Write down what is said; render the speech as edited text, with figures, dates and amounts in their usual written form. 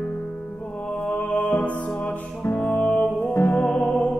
But such a woe.